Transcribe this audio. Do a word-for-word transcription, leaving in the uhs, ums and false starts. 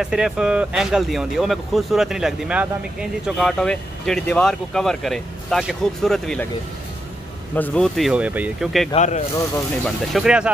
सिर्फ एंगल दी होंदी, ओह् मेरे को खूबसूरत नहीं लगदी। मैं आखदा मिगी इंजी चौकाट होवे जेह्ड़ी दीवार को कवर करे ताकि खूबसूरत भी लगे, मजबूत भी होवे पई, क्योंकि घर रोज़ रोज़ नहीं बनते। शुक्रिया सर।